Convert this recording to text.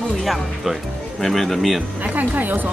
不一样。对，妹妹的面。来看看有什么。